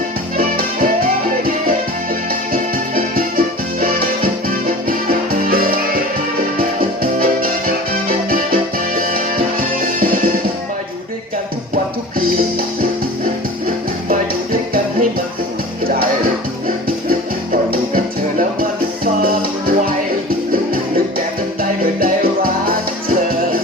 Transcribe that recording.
มาอยู่ด้วยกันทุกวันทุกคืน มาอยู่ด้วยกันให้มันสุขใจ ก็อยู่กับเธอแล้วมันซ่อนไว้ ลืมแก่ทันใดเมื่อได้รักเธอ